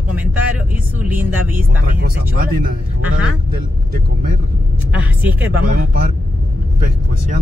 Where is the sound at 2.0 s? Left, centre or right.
Right.